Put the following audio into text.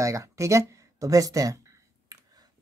जाएगा, ठीक है। तो भेजते हैं।